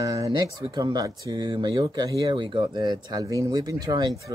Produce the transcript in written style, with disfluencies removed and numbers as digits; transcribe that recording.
Next, we come back to Mallorca. Here we got the Talvin. We've been trying